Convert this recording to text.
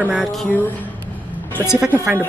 Mad cute. Let's see if I can find a